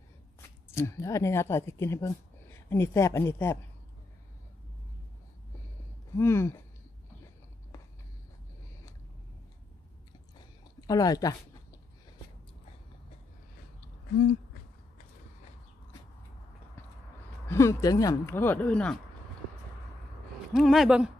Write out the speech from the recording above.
แล้วอันนี้นะ ต่อยจะกินให้เบิ่ง อันนี้แซ่บ อันนี้แซ่บ อร่อยจ้ะ เสียงหย่ำ ขอโทษด้วยพี่น้อง ไม่เบิ่ง